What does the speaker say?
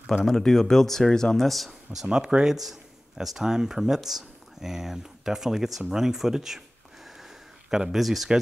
But I'm going to do a build series on this with some upgrades as time permits, and definitely get some running footage. Got a busy schedule.